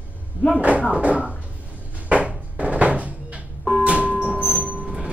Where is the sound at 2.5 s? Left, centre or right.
Right.